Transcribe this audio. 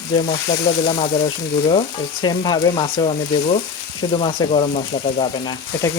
যে মশলাগুলো দিলাম আদা রসুন গুঁড়ো, সেমভাবে মাছেও আমি দেবো, শুধু মাছে গরম মশলাটা যাবে না। এটা।